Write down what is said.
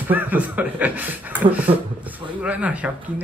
それぐらいなら100均で。